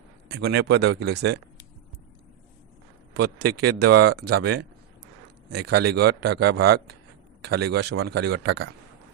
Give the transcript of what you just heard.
এখন এরপর দেখো কি লিখছে, প্রত্যেককে দেওয়া যাবে এই খালি ঘর টাকা ভাগ খালি ঘর সমান খালি ঘর টাকা।